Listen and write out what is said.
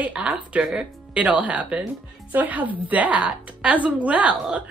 After it all happened. So I have that as well.